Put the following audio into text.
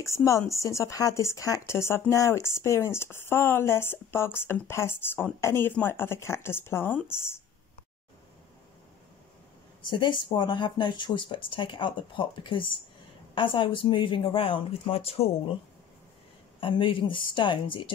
6 months since I've had this cactus, I've now experienced far less bugs and pests on any of my other cactus plants. So this one, I have no choice but to take it out the pot because as I was moving around with my tool and moving the stones, it